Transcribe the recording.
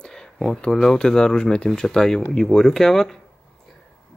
O toliau tai dar užmetėm čia tą įvoriukę, vat.